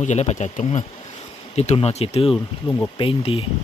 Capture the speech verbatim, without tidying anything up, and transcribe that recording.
Giờ lấy bà chả chống nè thì tụi nó chỉ từ luôn có bên đi.